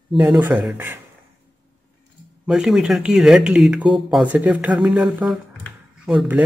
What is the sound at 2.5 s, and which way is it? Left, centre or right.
Speech, centre.